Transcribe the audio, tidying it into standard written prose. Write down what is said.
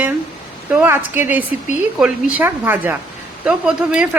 তো আজকের রেসিপি কলমি শাক ভাজা। তো প্রথমে